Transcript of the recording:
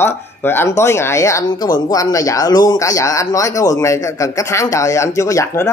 Rồi anh tối ngày anh cái quần của anh là vợ luôn, cả vợ anh nói cái quần này cần cái tháng trời anh chưa có giặt nữa đó.